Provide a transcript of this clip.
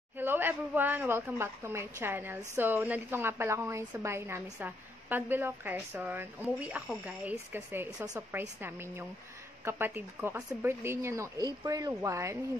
Hello everyone! Welcome back to my channel. So, nandito nga pala ako ngayon sa bahay namin sa Pagbilao, Quezon. Umuwi ako guys kasi iso-surprise namin yung kapatid ko kasi birthday niya noong April 1.